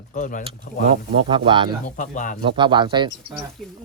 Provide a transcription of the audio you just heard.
ก็เอิ้นว่าผักหวาน หมกผักหวาน หมกผักหวาน หมกผักหวานใส่